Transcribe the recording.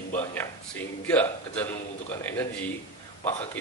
Banyak, sehingga kita membutuhkan energi, maka